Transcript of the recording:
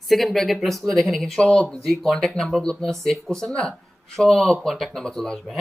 Second bracket press করলে দেখেন এখানে সব যে কন্ট্যাক্ট নাম্বারগুলো আপনারা সেভ করছেন না, সব কন্ট্যাক্ট নাম্বার চলে আসবে।